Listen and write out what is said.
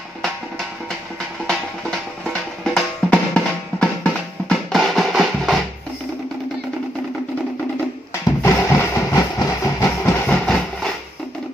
(no speech)